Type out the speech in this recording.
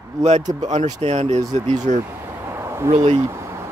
Led to understand is that these are really